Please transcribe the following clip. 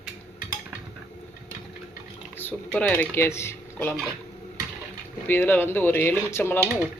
சூப்பராக இறக்கியாச்சு குழம்பு. இப்போ இதில் வந்து ஒரு எலுமிச்சம்பழமும்.